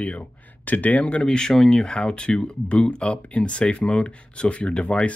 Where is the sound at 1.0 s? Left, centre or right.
Left.